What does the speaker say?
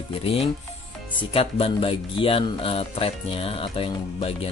Piring, sikat ban bagian treadnya atau yang bagian.